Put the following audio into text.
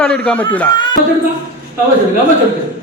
എടുക്കാൻ പറ്റൂല. വെച്ചെടുക്കാം, വെച്ചെടുക്കാം, വെച്ചെടുക്കാം.